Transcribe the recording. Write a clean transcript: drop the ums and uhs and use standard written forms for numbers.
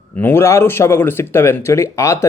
ನೂರಾರು ಶವಗಳು ಸಿಗ್ತವೆ ಅಂತೇಳಿ ಆತ.